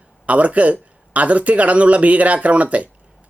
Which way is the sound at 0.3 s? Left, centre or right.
Right.